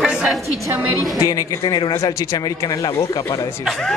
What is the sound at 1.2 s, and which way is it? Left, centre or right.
Speech, left.